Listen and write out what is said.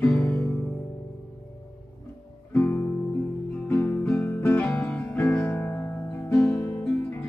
(no speech)